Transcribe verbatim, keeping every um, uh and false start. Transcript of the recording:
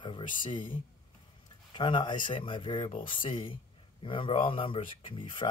over c. Trying to isolate my variable c. Remember, all numbers can be fractions.